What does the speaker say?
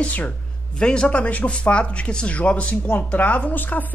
Vem exatamente do fato de que esses jovens se encontravam nos cafés.